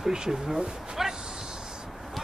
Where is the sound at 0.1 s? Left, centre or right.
Right.